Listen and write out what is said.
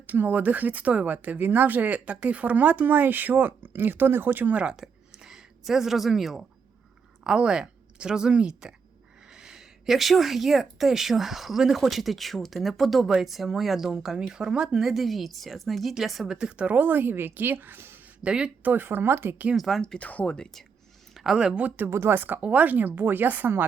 Молодих відстоювати. Війна вже такий формат має, що ніхто не хоче вмирати. Це зрозуміло. Але зрозумійте, якщо є те, що ви не хочете чути, не подобається моя думка, мій формат, не дивіться. Знайдіть для себе тих тарологів, які дають той формат, який вам підходить. Але будьте, будь ласка, уважні, бо я сама.